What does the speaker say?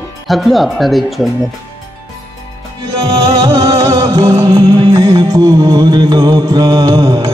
থাকলো আপনাদের জন্য। পূর্ণ প্রায়।